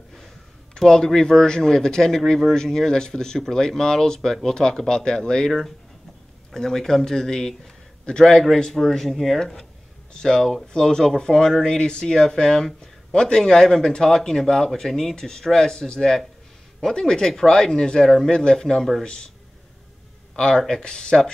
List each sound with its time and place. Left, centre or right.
0.7 s a man's voice: centre
20.3 s speech: centre